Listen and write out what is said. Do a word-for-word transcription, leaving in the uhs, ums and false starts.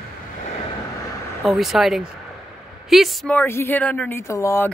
Oh, he's hiding. He's smart. He hid underneath a log.